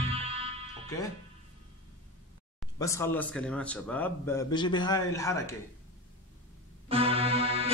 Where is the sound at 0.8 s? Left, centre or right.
Centre.